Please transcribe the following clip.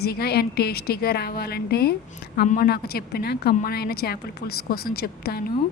ఈజీగా అండ్ టేస్టీగా రావాలంటే అమ్మ నాకు చెప్పిన కమ్మనైన చేపల పులుసు కోసం చెప్తాను.